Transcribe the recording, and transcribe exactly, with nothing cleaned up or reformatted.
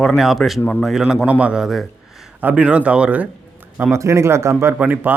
உடனே ஆப்ரேஷன் பண்ணணும், இல்லைன்னா குணமாகாது அப்படின்றதும் தவறு. நம்ம கிளினிக்கலாக கம்பேர் பண்ணி.